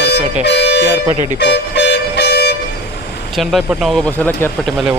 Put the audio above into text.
KR Pete depot. Channarayapatna ಹೋಗೋ ಬಸ್ಸೆಲ್ಲ KR ಪೇಟೆ ಮೇಲೆ.